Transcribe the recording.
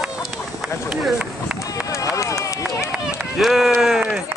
Congratulations. How does it feel? Yay!